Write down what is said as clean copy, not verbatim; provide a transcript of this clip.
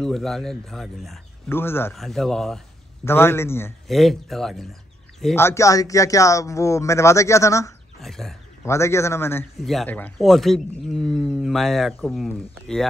2000 ने दवा गिना। 2000? हाँ, दवा। दवा लेनी है? है, दवा गिना। क्या क्या क्या वो मैंने वादा किया था ना? अच्छा। वादा किया था ना मैंने? जा। वो थी मैं।